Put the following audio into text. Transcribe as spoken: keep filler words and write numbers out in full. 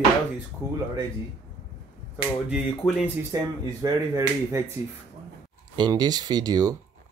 The house is cool already. So the cooling system is very, very effective. In this video,